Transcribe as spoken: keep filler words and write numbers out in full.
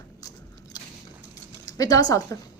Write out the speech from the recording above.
Ve daha sağlıklı.